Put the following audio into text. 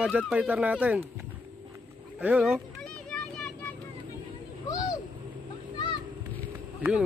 Jet fighter natin. Ayun oh. Ayun.